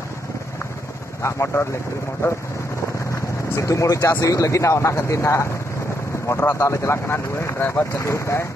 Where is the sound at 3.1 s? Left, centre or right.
Left.